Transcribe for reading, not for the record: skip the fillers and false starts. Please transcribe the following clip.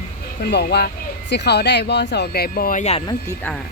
เพิ่นบอกว่าสิเข้าได้บ่สิออกได้บ่ย้านมันติดอ่า